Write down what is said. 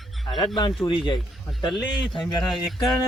હરજ બાન ચોરી જાય અને તલ્લી થઈને બેઠા એક.